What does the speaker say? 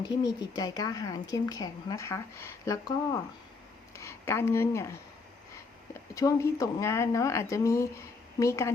ที่มีจิตใจกล้าหาญเข้มแข็งนะคะ แล้วก็ การเงินเนี่ย ช่วงที่ตกงานเนาะอาจจะมีการ